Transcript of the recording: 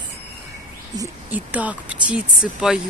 И так птицы поют.